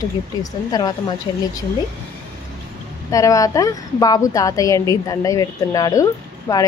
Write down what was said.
Gift ఇస్తుంది. తర్వాత మా చెల్లి ఇచ్చింది. తర్వాత బాబు తాతయ్య అండి దండ పెడుతున్నాడు. వాడు.